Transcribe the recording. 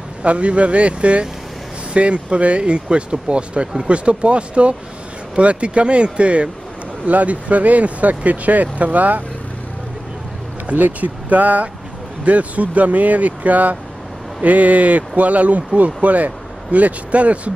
Arriverete sempre in questo posto. Ecco, in questo posto praticamente la differenza che c'è tra le città del Sud America e Kuala Lumpur qual è? Nelle città del Sud